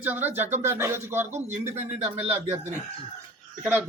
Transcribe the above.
చంద్ర, జగ్గంపేట నియోజకవర్గం independent MLA అభ్యర్థిని. ఇక్కడ.